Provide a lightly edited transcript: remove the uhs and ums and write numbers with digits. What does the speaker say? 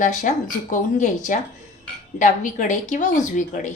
अशा झुकवून घ्यायच्या, डावीकडे किंवा उजवीकडे.